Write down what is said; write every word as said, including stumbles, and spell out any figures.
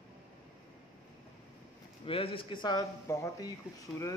Viewers, इसके साथ बहुत ही खूबसूरत।